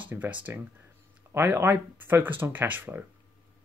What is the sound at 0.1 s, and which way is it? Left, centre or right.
Speech, right.